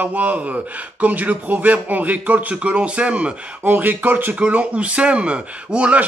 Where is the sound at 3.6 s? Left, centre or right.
Right.